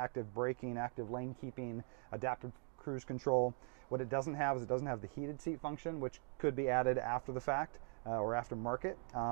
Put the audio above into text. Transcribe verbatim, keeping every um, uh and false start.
Active braking, active lane keeping, adaptive cruise control. What it doesn't have is it doesn't have the heated seat function, which could be added after the fact uh, or after market. Um,